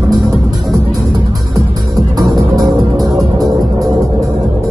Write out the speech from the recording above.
(no speech)